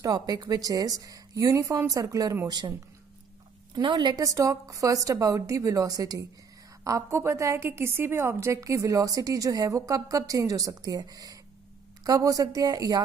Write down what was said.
Topic which is uniform circular motion. Now let us talk first about the velocity. आपको पता है कि किसी भी ऑब्जेक्ट की वेलोसिटी जो है वो कब कब चेंज हो सकती है, कब हो सकती है? या।